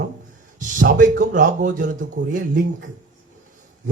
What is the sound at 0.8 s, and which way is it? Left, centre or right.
A man's voice, right.